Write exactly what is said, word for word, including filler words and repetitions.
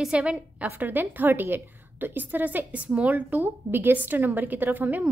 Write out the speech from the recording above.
Seven, after then thirty eight. तो इस तरह से small to biggest number की तरफ हमें।